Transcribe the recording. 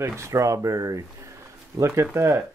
Big strawberry. Look at that.